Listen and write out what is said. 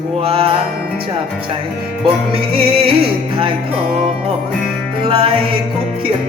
หวานจับใจบ่มี ถ่ายทอนไล่คุบเขียด